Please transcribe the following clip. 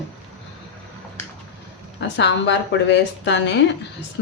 ఆ సాంబార్ పొడి వేస్తానే.